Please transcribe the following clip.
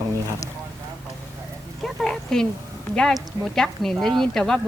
ตรงนี้ครับ จักแล้วที่ยายบ่จักนี่ได้ยินแต่ว่า